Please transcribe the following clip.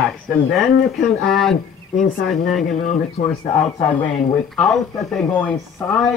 And then you can add inside leg a little bit towards the outside rein without that they're going side.